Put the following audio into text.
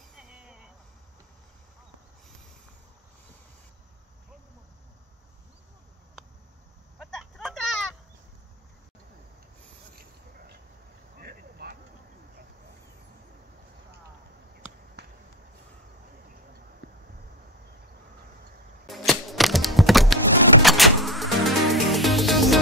왔다, 들어갔다.